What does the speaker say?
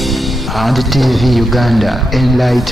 And TV Uganda, Enlight.